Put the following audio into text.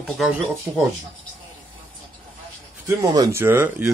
Pokażę, o co tu chodzi. W tym momencie,